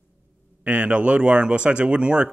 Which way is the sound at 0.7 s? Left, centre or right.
Right.